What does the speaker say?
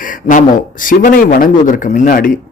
நாம சிவனை வணங்குவதற்கு முன்னாடி